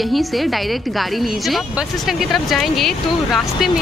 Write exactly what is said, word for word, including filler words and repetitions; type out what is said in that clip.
यहीं से डायरेक्ट गाड़ी लीजिए। जब आप बस स्टैंड की तरफ जाएंगे तो रास्ते में।